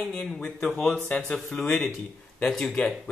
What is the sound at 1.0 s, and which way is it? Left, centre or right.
Speech, left.